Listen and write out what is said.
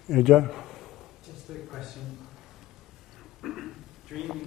AJ? Just a question. Dreaming.